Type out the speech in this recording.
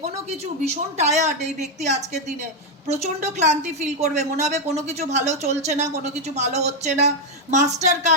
কোনো কিছু ভীষণ টায়ার্ড এই ব্যক্তি আজকের দিনে, প্রচণ্ড ক্লান্তি ফিল করবে, মনে হবে কোনো কিছু ভালো চলছে না, কোনো কিছু ভালো হচ্ছে না। Master card.